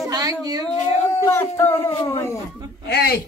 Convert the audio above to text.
Ei.